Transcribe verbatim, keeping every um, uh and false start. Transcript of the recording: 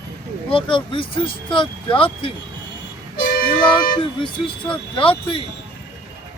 ఒక విశిష్ట జాతి. ఇలాంటి విశిష్ట జాతి.